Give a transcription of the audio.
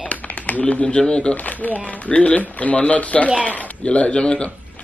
You lived in Jamaica? Yeah. Really? In my nutsack? Yeah. You like Jamaica?